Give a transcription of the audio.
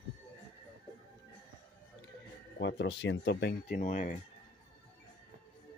429.